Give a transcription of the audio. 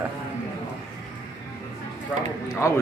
I was.